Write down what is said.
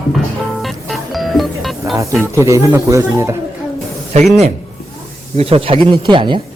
아, 또 이태리의 힘을 보여줍니다. 자기님, 이거 저 자기님 티 아니야?